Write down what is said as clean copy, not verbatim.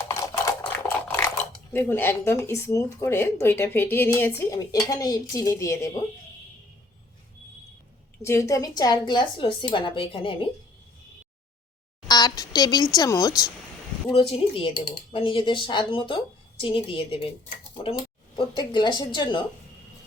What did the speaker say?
দেখুন, একদম স্মুথ করে দইটা ফেটিয়ে নিয়েছি। আমি এখানেই চিনি দিয়ে দেব। যেহেতু আমি 4 গ্লাস লস্যি বানাবো, এখানে আমি 8 টেবিল চামচ গুঁড়ো চিনি দিয়ে দেবো, বা নিজেদের স্বাদ মতো চিনি দিয়ে দেবেন। মোটামুটি প্রত্যেক গ্লাসের জন্য।